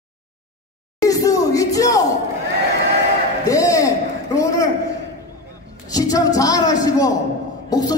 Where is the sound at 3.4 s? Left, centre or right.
Centre.